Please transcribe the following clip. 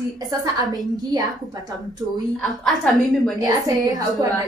Sasa ameingia kupata mtoi. Hata mimi mwenyewe Hata yeye hakuwa. Sikujua.